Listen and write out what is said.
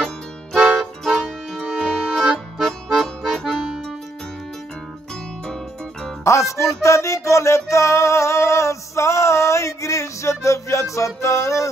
Ascultă, Nicoleta, să ai grijă de viața ta.